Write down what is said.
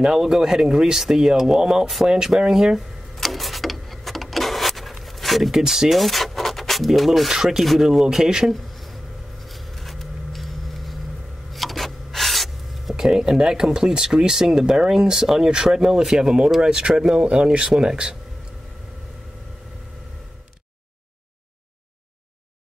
Now we'll go ahead and grease the wall mount flange bearing here. Get a good seal. It'll be a little tricky due to the location. Okay, and that completes greasing the bearings on your treadmill if you have a motorized treadmill on your SwimEx.